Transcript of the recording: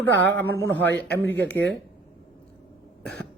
আমার মনে হয় আমেরিকাকে।